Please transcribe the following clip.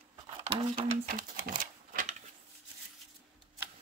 빨간색 코.